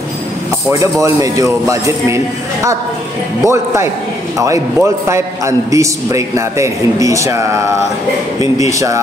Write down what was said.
Affordable, medyo budget meal, at bolt type. Okay, bolt type and disc brake natin. Hindi siya